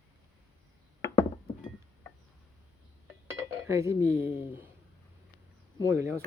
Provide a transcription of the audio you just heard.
ใครที่มี หม้ออยู่แล้ว